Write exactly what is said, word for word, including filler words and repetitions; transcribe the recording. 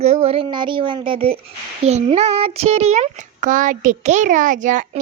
ஒரு நரி வந்தது. என்ன ஆச்சரியம்! காட்டுக்கே ராஜா.